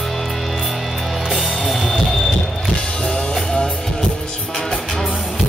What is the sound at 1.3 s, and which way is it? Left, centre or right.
Music, centre.